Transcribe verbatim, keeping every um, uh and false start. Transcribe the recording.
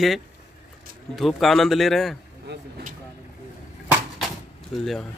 ये धूप का आनंद ले रहे हैं। ले।